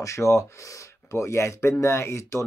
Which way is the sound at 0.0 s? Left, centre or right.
Left.